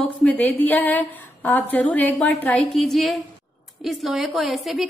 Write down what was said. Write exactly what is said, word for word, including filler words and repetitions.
Box में दे दिया है, आप जरूर एक बार ट्राई कीजिए। इस लोहे को ऐसे भी।